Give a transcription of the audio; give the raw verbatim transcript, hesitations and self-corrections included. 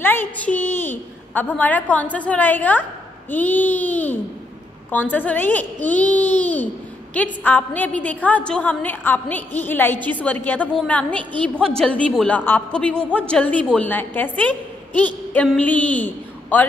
इलायची। अब हमारा कौन सा स्वर आएगा? ई। कौन सा स्वर है ये? ई। किड्स, आपने अभी देखा जो हमने आपने ई इलायची स्वर किया था, वो मैम ने ई बहुत जल्दी बोला, आपको भी वो बहुत जल्दी बोलना है। कैसे? ई इमली। और।